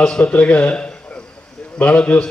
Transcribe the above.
ಆಸ್ಪತ್ರೆಗೆ ಬಹಳ ದಿವಸ.